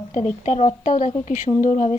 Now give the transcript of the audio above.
দেখতে। আর রথটাও দেখো কি সুন্দরভাবে।